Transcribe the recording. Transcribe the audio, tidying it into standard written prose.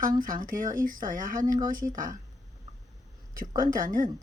항상 되어 있어야 하는 것이다. 주권자는